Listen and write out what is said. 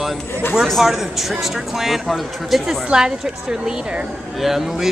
We're part of the Trickster Clan. We're part of the Trickster Clan. This is Sly the Trickster leader. Yeah, I'm the leader.